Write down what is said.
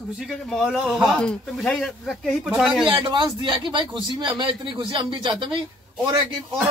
खुशी का माहौल होगा तो मिठाई रख के ही पहुंचानी है। एडवांस दिया कि भाई खुशी में हमें इतनी खुशी, हम भी चाहते हैं और एक और।